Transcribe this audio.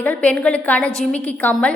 பெண்களுக்கான ஜிமிக்கி கம்மல்.